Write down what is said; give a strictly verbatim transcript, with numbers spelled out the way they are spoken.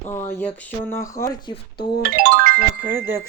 А якщо на Харків, то шахеди.